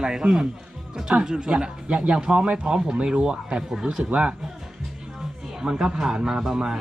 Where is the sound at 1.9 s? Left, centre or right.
Right.